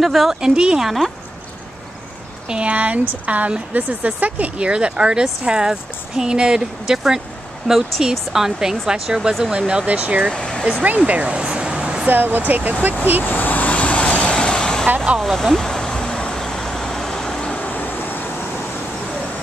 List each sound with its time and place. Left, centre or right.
0.0 s speech: centre
0.4 s speech: centre
0.8 s speech: centre
2.4 s speech: right
9.8 s speech: right
10.3 s speech: centre
11.2 s a sound: centre
12.1 s speech: right
13.2 s vehicle: left; by 14.9 s centre
15.1 s vehicle: centre
17.6 s vehicle: left